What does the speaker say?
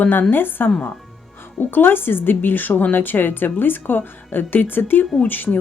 Вона не сама. У класі здебільшого навчаються близько 30 учнів.